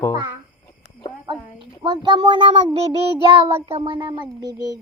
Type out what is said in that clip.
Po. Wag ka muna magbibideo. Wag ka muna magbibideo.